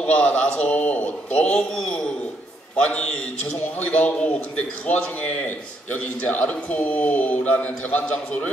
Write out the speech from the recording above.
나서 너무 많이 죄송하기도 하고, 근데 그 와중에 여기 이제 아르코라는 대관 장소를.